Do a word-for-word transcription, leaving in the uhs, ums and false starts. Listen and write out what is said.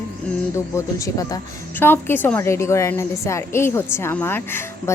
দুব্ব, তুলসী পাতা সব কিছু আমার রেডি করে এনে দিছে। আর এই হচ্ছে আমার।